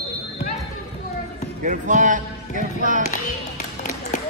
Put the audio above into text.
Get him flat. Get him flat.